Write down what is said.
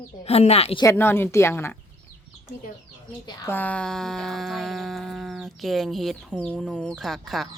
ຫັ້ນນະ ອີแคทนอนอยู่เตียงหั่นน่ะ มีแต่เอา ปลา แกงเห็ดหูหนูคักๆ